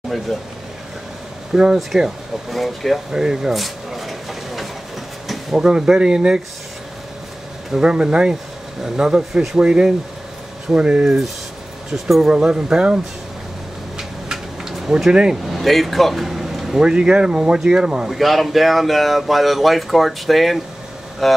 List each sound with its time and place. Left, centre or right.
0.1 s speech: centre
1.5 s speech: centre
2.5 s speech: centre
3.1 s a sound: centre
5.6 s speech: centre
7.7 s speech: centre
12.3 s speech: centre
13.9 s a sound: centre
14.9 s speech: centre
15.5 s speech: centre
16.8 s speech: centre
18.0 s speech: centre